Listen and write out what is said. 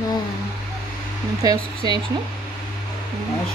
Não tem o suficiente, não? Acho.